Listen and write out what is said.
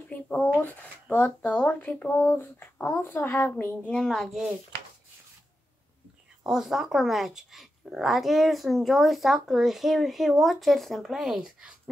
Peoples, but the old peoples also have Minji and Rajib. A soccer match. Rajiv enjoys soccer. He watches and plays.